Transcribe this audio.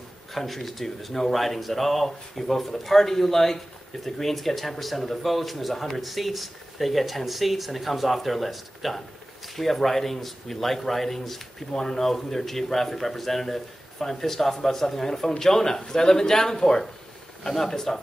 Countries do. There's no ridings at all. You vote for the party you like. If the Greens get 10% of the votes and there's 100 seats, they get 10 seats and it comes off their list. Done. We have ridings. We like ridings. People want to know who their geographic representative. If I'm pissed off about something, I'm going to phone Jonah because I live in Davenport. I'm not pissed off.